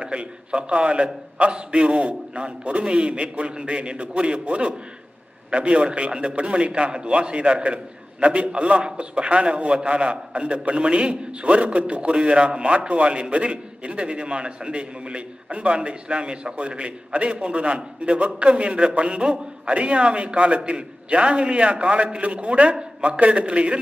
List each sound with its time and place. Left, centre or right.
0.0 s a man's voice: right
1.8 s a man's voice: right